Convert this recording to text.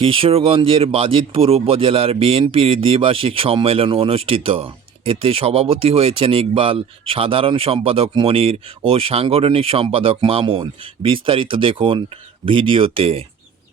কিশোরগঞ্জের বাজিতপুর উপজেলার বিএনপির দ্বিবার্ষিক সম্মেলন অনুষ্ঠিত। এতে সভাপতি হয়েছেন ইকবাল, সাধারণ সম্পাদক মনির ও সাংগঠনিক সম্পাদক মামুন। বিস্তারিত দেখুন ভিডিওতে।